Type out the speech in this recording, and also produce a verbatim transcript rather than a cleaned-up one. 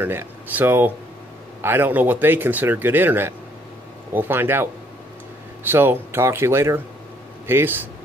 Internet. So I don't know what they consider good internet. We'll find out. So talk to you later. Peace.